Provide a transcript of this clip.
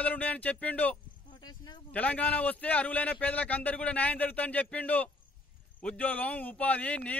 ఉన్నాయని చెప్పిండు. తెలంగాణ వస్తే అర్హులైన పేదలకు అందరు కూడా న్యాయం జరుగుతుందని చెప్పిండు. ఉద్యోగం, ఉపాధి,